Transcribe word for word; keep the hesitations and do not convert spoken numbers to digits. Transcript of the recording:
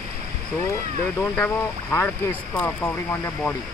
So they don't have a hard case co- covering on their body.